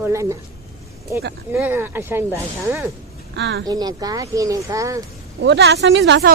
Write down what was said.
बोला ना। ना आसामी भाषा, এনেকা, তেনেকা। ওটা আসামিজ ভাষা।